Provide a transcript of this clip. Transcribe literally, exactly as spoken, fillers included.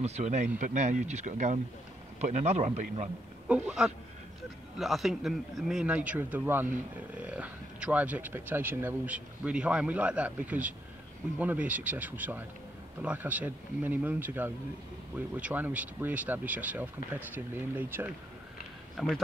Comes to an end, but now you've just got to go and put in another unbeaten run. Well, I, I think the, the mere nature of the run uh, drives expectation levels really high, and we like that because we want to be a successful side. But like I said many moons ago, we, we're trying to re-establish ourselves competitively in League Two, and we've